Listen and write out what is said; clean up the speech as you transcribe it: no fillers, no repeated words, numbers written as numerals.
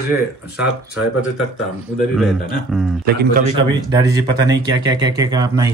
7-6 बजे तक तो हम उधर ही रहता ना। लेकिन कभी कभी डैडी जी पता नहीं क्या क्या क्या क्या क्या अपना।